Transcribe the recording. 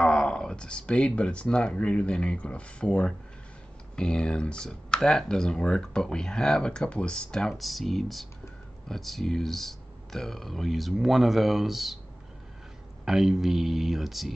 Oh, it's a spade, but it's not greater than or equal to 4. And so that doesn't work, but we have a couple of stout seeds. Let's use those. We'll use one of those. Ivy, let's see.